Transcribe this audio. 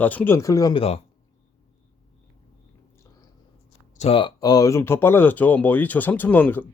자, 충전 클릭합니다. 자, 요즘 더 빨라졌죠. 뭐 2초, 3초만.